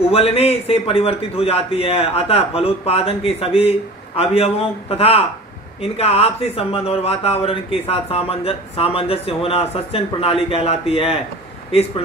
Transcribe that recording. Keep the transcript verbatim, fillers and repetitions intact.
उबलने से परिवर्तित हो जाती है। अतः फलोत्पादन के सभी अवयवों तथा इनका आपसी संबंध और वातावरण के साथ सामंजस्य होना सस्यन प्रणाली कहलाती है। इस।